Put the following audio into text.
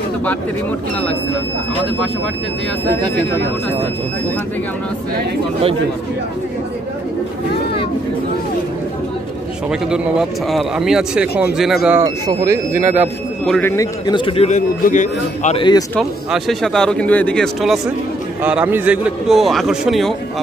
কিন্তু বাড়তি রিমোট কেনা লাগছে না, আমাদের বাসা বাড়িতে যে আছে রিমোট আছে, ওখান থেকে আমরা। সবাইকে ধন্যবাদ। আর আমি আছি এখন ঝিনাইদহ শহরে, ঝিনাইদহ পলিটেকনিক ইনস্টিটিউটের উদ্যোগে আর এই স্টল, আর সেই সাথে আরও কিন্তু এদিকে স্টল আছে। আর আমি যেগুলো একটু আকর্ষণীয়।